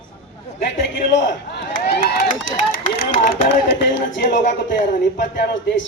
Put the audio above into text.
ಗಟ್ಟಿ ಹಾಕಿರಿಲೋ? ಏನೋ ಮಾತಾಡಕತ್ತೆ, ಜೈಲ್ ಹೋಗಾಕು ತಯಾರ. ನಾನು 22 ವರ್ಷ ದೇಶ.